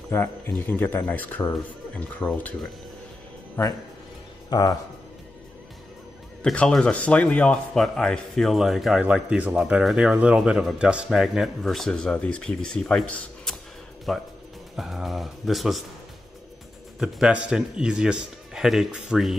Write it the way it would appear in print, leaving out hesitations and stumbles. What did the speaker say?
That, and you can get that nice curve and curl to it. All right. The colors are slightly off, but I feel like I like these a lot better. They are a little bit of a dust magnet versus these PVC pipes, but this was the best and easiest headache-free.